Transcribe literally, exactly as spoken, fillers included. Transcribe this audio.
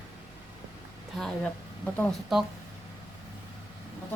ถ่ายแบบบ่ต้องสต็อก